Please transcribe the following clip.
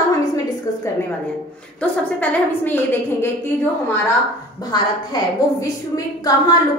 हम इसमें डिस्कस करने वाले हैं। तो सबसे पहले हम इसमें ये देखेंगे कि जो हमारा भारत है वो विश्व में कहाँ।